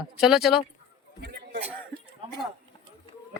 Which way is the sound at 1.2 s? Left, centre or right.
Right.